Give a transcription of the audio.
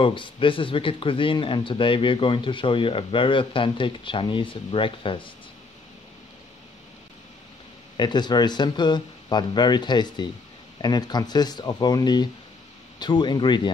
Folks, this is Wicked Cuisine and today we are going to show you a very authentic Chinese breakfast. It is very simple but very tasty, and it consists of only two ingredients.